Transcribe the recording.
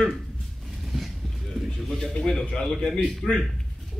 Yeah, make sure you look at the window. Try to look at me. 3.